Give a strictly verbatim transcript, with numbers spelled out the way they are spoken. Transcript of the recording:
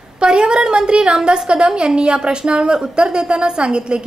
पर्यावरण मंत्री रामदास कदम यांनी या प्रश्नांवर उत्तर देताना सांगितले.